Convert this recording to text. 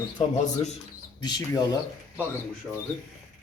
Tam hazır. Dişi bir ala. Bakın kuş abi.